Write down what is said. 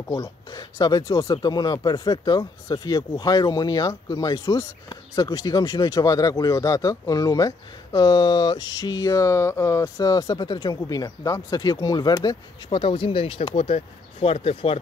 Acolo. Să aveți o săptămână perfectă, să fie cu Hai România cât mai sus, să câștigăm și noi ceva dracului odată în lume și să petrecem cu bine, da? Să fie cu mult verde și poate auzim de niște cote foarte, foarte